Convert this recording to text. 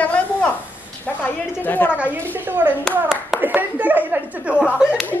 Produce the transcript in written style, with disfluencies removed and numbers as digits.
ഞങ്ങളെ പോവാ. കൈയടിച്ചിട്ട് പോടാ, കൈയടിച്ചിട്ട് പോടാ. എന്ത് വേണം? എന്റെ കയ്യിലടിച്ചിട്ട് പോടാ.